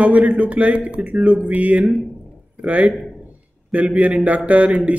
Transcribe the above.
How will it look like? It will look Vin, right? There will be an inductor in DC.